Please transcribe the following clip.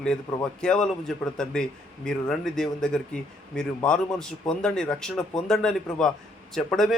లేదు ప్రభా. కేవలం చెప్పడం తండ్రి, మీరు రండి దేవుని దగ్గరికి, మీరు మారు మనసు పొందండి, రక్షణ పొందండి అని ప్రభా చెప్పడమే.